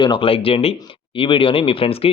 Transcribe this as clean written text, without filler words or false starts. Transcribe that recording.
ఒక లైక్ చేయండి. ఈ వీడియోని మీ ఫ్రెండ్స్కి.